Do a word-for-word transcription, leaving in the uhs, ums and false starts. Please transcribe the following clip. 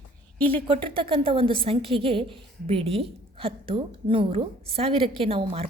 ಇಲ್ಲಿ ಕೊಟ್ಟಿರ್ತಕ್ಕಂಥ ಒಂದು ಸಂಖ್ಯೆಗೆ ಬಿಡಿ, ಹತ್ತು, ನೂರು, ಸಾವಿರಕ್ಕೆ ನಾವು ಮಾರ್ಕ್.